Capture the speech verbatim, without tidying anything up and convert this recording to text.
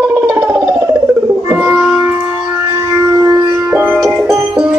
(no speech)